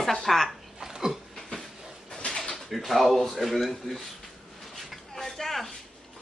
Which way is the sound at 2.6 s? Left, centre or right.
Centre.